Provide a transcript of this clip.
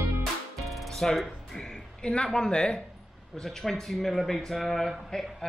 So in that one there was a 20 millimeter